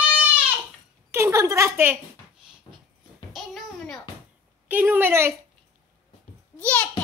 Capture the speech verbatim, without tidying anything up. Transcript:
¿Qué encontraste? El número. ¿Qué número es? Siete.